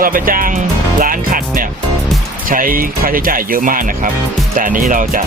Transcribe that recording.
เราไปจ้างร้านขัดเนี่ย ใช้ค่าใช้จ่ายเยอะมากนะครับ แต่อันนี้เราจะ